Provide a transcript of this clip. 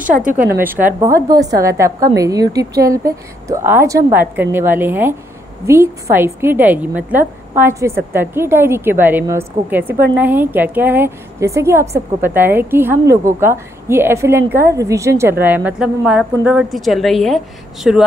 साथियों का नमस्कार, बहुत बहुत स्वागत है आपका मेरे YouTube channel पे। तो आज हम बात करने वाले हैं वीक 5 की डायरी, मतलब पाँचवें सप्ताह की डायरी के बारे में, उसको कैसे पढ़ना है, क्या क्या है। जैसे कि आप सबको पता है कि हम लोगों का ये FLN का रिवीजन चल रहा है, मतलब हमारा पुनरावृत्ति चल रही है। शुरुआत।